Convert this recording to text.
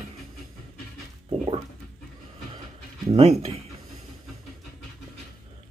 4, 19.